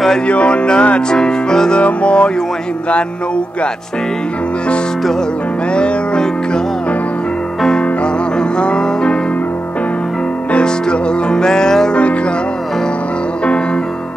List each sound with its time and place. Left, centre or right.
0.3 s music: left
1.8 s music: left
5.7 s music: left
7.6 s music: centre
10.5 s music: left
11.9 s music: left